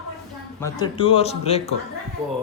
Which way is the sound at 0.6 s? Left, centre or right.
Centre.